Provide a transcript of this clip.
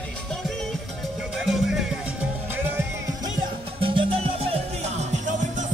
Yo te lo dije, era ahí. Mira, yo te lo advertí. No vengas.